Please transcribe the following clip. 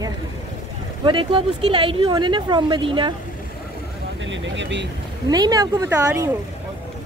वो देखो, अब उसकी लाइट भी होने ना फ्रॉम मदीना। नहीं, मैं आपको बता रही हूँ।